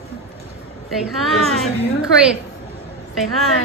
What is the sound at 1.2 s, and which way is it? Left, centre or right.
Speech, centre.